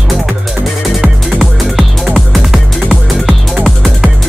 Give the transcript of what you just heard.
(no speech)